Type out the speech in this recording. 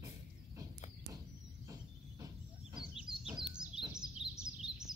(no speech)